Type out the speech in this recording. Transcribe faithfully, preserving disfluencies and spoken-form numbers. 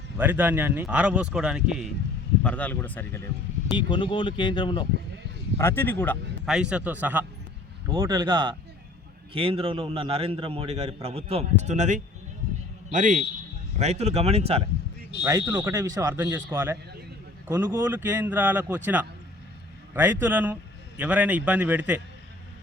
వరి ధాన్యాన్ని ఆరబోసుకోవడానికి పరదాలు కూడా సరిగా లేవు. ఈ కొనుగోలు కేంద్రంలో ప్రతిదీ కూడా పైసాతో సహా టోటల్గా కేంద్రంలో ఉన్న నరేంద్ర మోడీ గారి ప్రభుత్వం ఇస్తున్నది. మరి రైతులు గమనించాలి. రైతులు ఒకటే విషయం అర్థం చేసుకోవాలి. కొనుగోలు కేంద్రాలకు వచ్చిన రైతులను ఎవరైనా ఇబ్బంది పెడితే.